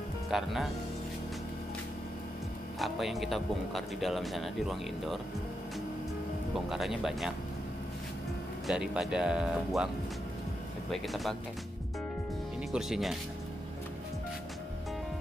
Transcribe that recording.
Karena apa yang kita bongkar di dalam sana di ruang indoor, bongkarannya banyak. Daripada buang, lebih baik kita pakai. Ini kursinya.